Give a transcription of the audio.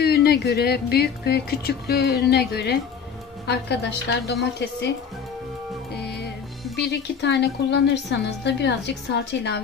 Büyüğüne göre, büyük ve küçüklüğüne göre arkadaşlar domatesi bir iki tane kullanırsanız da birazcık salça ilave.